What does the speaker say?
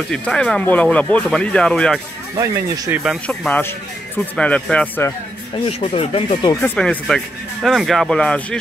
Itt Tajvanból, ahol a boltokban így árulják, nagy mennyiségben, sok más cucc mellett persze. Ennyi is volt a bemutató, köszönöm, néztetek, nevem Gábolázs, és